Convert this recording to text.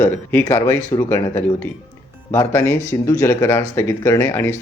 ही कारवाई सुरू करण्यात आली होती. भारताने सिंधू जलकरार स्थगित करणे आणि